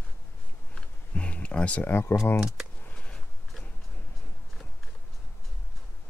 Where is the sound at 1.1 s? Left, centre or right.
Centre.